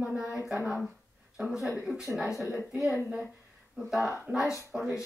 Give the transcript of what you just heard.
Aikana semmoiselle yksinäiselle tielle, mutta naispoliisi.